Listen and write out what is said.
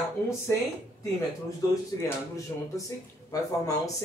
1 centímetro. Os dois triângulos juntam-se, vai formar 1